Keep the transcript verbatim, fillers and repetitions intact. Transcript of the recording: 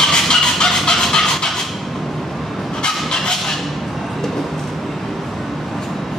(no speech)